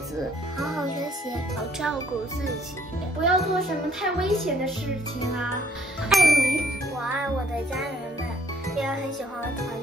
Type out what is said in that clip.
好好学习，要照顾自己，不要做什么太危险的事情啊！爱你，我爱我的家人们，也很喜欢团。